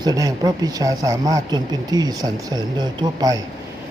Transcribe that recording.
แสดงพระปรีชาสามารถจนเป็นที่สรรเสริญโดยทั่วไป